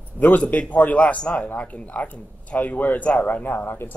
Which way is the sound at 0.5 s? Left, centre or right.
Left.